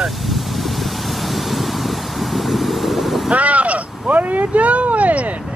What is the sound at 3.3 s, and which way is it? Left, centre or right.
Vehicle, right.